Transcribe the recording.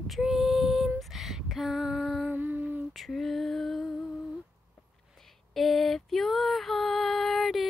Dreams come true. If your heart